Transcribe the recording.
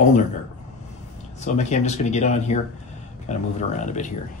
Ulnar nerve. So, okay, I'm just going to get on here, kind of move it around a bit here.